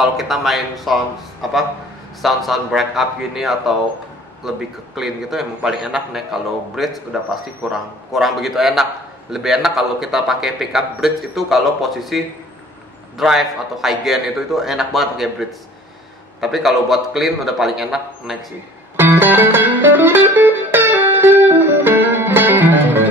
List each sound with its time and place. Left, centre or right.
0.0 s a man's voice: centre
13.2 s a man's voice: centre
18.9 s music: right